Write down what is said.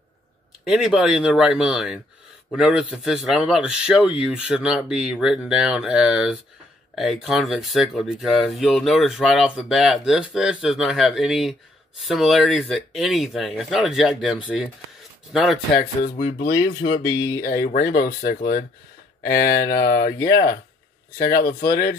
Anybody in their right mind will notice the fish that I'm about to show you should not be written down as a convict cichlid, because you'll notice right off the bat, this fish does not have any similarities to anything. It's not a Jack Dempsey. It's not a Texas. We believe to it be a rainbow cichlid. And yeah, check out the footage.